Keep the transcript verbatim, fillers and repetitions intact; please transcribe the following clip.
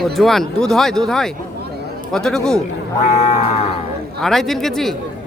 ও জোয়ান, দুধ হয়? দুধ হয় কতটুকু? আড়াই তিন কেজি।